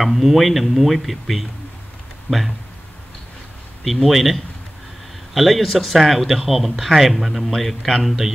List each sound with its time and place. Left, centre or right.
0.0 s speech: centre
3.8 s speech: centre